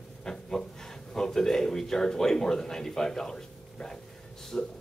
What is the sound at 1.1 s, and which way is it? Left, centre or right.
Speech, centre.